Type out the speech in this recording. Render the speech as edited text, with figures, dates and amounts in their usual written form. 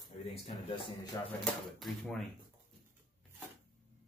Everything's kind of dusty in the shop right now, but 320.